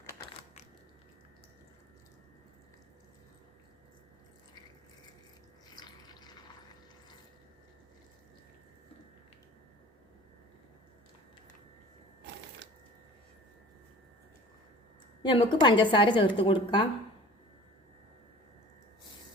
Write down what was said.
നമുക്ക് പഞ്ചസാര ചേർത്ത് കൊടുക്കാം.